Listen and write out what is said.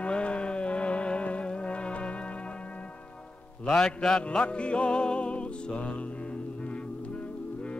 Like that lucky old sun.